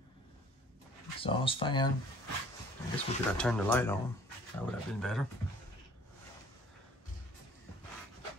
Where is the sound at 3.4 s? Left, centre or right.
Centre.